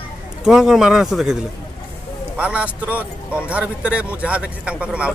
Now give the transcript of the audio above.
କ'ଣ କ'ଣ ମାରଣାସ୍ତ୍ର ଦେଖେଇଥିଲେ? ମାରଣାସ୍ତ୍ର ଅନ୍ଧାର ଭିତରେ ମୁଁ ଯାହା ଦେଖିଛି, ତାଙ୍କ ପାଖରେ।